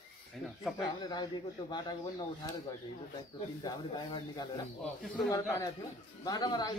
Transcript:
होइन, सबै हामीले राखिदिएको त्यो बाटाको पनि नउठाएर गएको हिजो चाहिँ त्यो तिनवटा हामीले बायाँबाट निकालेर त्यसो गरेर तानेको थियौँ, बाटामा।